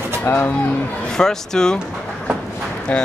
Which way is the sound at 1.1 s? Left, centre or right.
Centre.